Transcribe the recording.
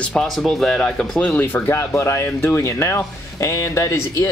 Possible that I completely forgot, but I am doing it now, and that is it.